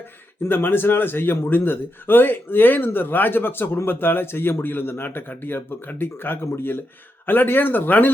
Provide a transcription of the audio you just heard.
இந்த மனுஷனால் செய்ய முடிந்தது. ஏன் இந்த ராஜபக்ச குடும்பத்தால் செய்ய முடியல? இந்த நாட்டை கட்டி காக்க முடியலை. அல்லாட்டி ஏன் இந்த ரணில்?